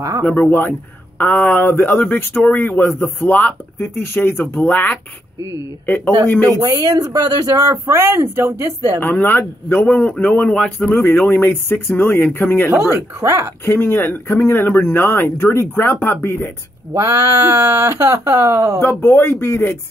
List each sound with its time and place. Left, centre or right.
0.2 s speech: left
6.6 s speech: right
9.0 s speech: left
11.4 s speech: left
12.9 s speech: right
13.7 s speech: left
16.9 s speech: right
18.8 s speech: left